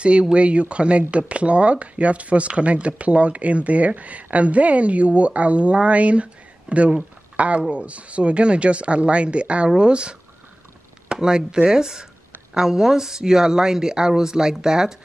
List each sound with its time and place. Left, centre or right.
0.0 s a woman's voice: right